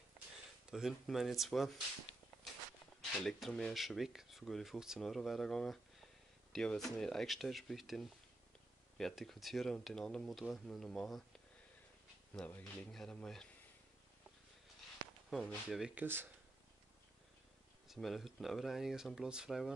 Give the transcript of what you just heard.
Da hinten meine zwei. Elektromäher ist schon weg, für gute 15 Euro weitergegangen. Die habe ich jetzt noch nicht eingestellt, sprich den Vertikutierer und den anderen Motor muss ich noch machen. Na, bei Gelegenheit einmal. Ja, und wenn der weg ist, ist in meiner Hütte auch wieder einiges an Platz frei geworden.